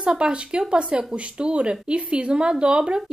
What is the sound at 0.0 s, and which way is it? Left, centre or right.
Speech, right.